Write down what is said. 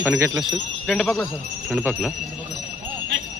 పనికి ఎట్లా వస్తుంది? రెండు పక్కల సార్. రెండు పక్కల.